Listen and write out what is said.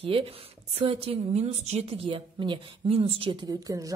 С тең минус 7-ге. Міне, минус 7-ге, өйткені.